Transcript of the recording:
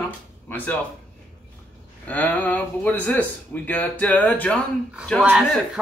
Myself. But what is this? We got John Smith.